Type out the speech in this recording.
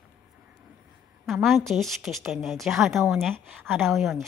毎日意識してね、地肌をね、洗うように。